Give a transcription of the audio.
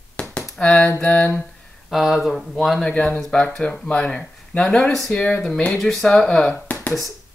And then the 1 again is back to minor. Now notice here the major this.